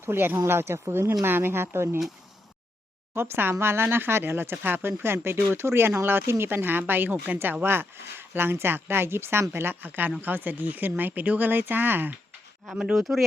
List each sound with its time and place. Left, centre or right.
0.0 s speech: right
3.2 s speech: right
12.7 s speech: centre